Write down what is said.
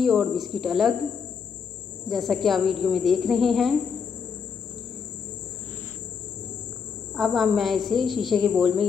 और बिस्किट अलग, जैसा कि आप वीडियो में देख रहे हैं। अब मैं इसे शीशे के बोल में।